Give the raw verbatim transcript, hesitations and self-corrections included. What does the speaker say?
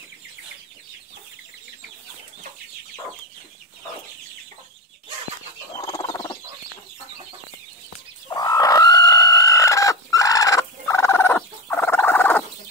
(no speech)